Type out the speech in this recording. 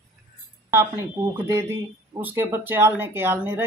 अपनी कूख दे दी, उसके बच्चे आलने के आलने रह।